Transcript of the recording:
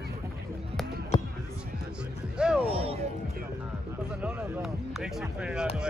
Thanks for clearing out of the way.